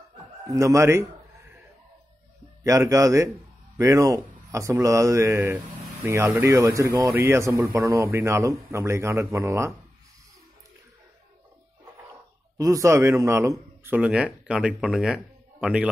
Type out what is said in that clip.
இந்த மாதிரி யாருக்காவது வேணும் அசம்பிள், அதாவது நீங்கள் ஆல்ரெடி வச்சுருக்கோம் ரீஅசம்பிள் பண்ணணும் அப்படின்னாலும் நம்மளை காண்டாக்ட் பண்ணலாம். புதுசாக வேணும்னாலும் சொல்லுங்கள், காண்டாக்ட் பண்ணுங்கள், பண்ணிக்கலாம்.